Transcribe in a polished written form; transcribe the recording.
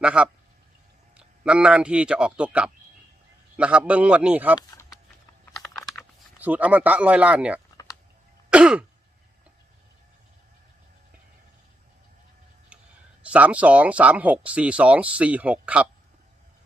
นะครับ นานๆทีจะออกตัวกลับ นะครับ เบื้องงวดนี้ครับ สูตรอมตะร้อยล้านเนี่ย 32 36 42 46ครับ